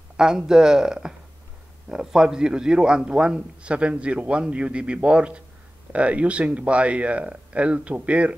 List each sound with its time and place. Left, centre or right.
0.2 s a man's voice: centre